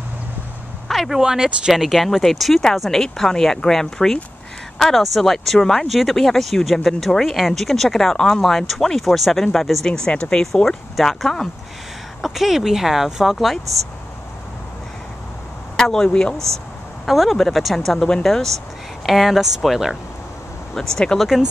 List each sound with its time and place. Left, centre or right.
0.8 s a sound: centre
1.2 s speech: centre
1.7 s speech: centre
9.8 s speech: centre
10.5 s speech: centre
15.7 s speech: centre
17.0 s speech: centre
17.9 s speech: centre
20.7 s speech: centre